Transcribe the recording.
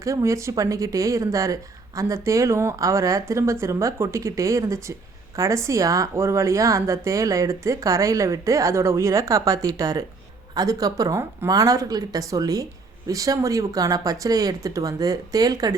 முயற்சி பண்ணிக்கிட்டே இருந்தார். அந்த தேளும் அவரை திரும்ப திரும்ப கொட்டிக்கிட்டே இருந்துச்சு. கடைசியாக ஒரு வழியாக அந்த தேளை எடுத்து கரையில் விட்டு அதோட உயிரை காப்பாற்றிட்டாரு. அதுக்கப்புறம் மாணவர்கள்கிட்ட சொல்லி விஷமுறிவுக்கான பச்சிலையை எடுத்துகிட்டு வந்து தேள் கடி.